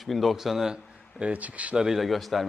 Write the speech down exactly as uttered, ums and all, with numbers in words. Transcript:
bin doksanı e, çıkışlarıyla göstermek.